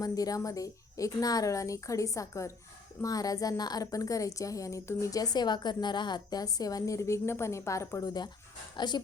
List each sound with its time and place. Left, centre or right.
0.0 s a woman's voice: left
5.2 s a woman's voice: left
8.7 s speech: left